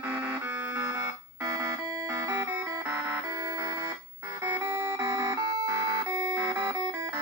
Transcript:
(no speech)